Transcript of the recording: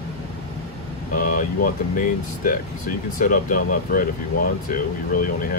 You want the main stick. So you can set up down, left, right if you want to. You really only have